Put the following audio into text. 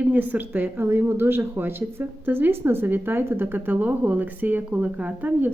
Сорти, але йому дуже хочеться, то, звісно, завітайте до каталогу Олексія Кулика. Там є.